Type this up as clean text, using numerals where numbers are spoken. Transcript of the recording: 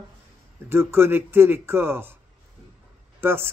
de connecter les corps. Parce